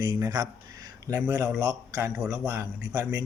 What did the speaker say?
เองนะครับ และเมื่อเราล็อกการโทรระหว่าง Department